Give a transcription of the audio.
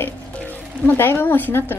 もうだいぶもうしなっと。